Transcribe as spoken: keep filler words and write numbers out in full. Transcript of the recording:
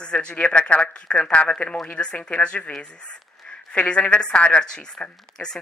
Eu diria para aquela que cantava ter morrido centenas de vezes. Feliz aniversário, artista. Eu sinto